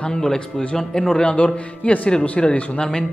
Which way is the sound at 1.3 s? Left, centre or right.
Left.